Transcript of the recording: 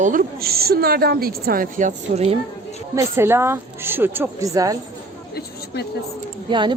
Olur. Şunlardan bir iki tane fiyat sorayım. Mesela şu çok güzel. 3,5 metresi. Yani.